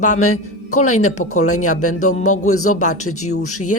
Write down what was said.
Obamy kolejne pokolenia będą mogły zobaczyć już.